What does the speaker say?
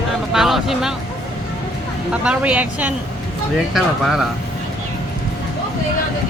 อ่ะป๊าป๊าลองชิมบ้าง ป๊าป๊า reaction เลี้ยงข้าวป๊าป๊าเหรอ?